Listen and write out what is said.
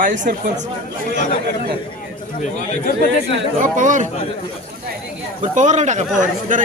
सरपंच. पवार, पवारला टाका, पवार. जरा.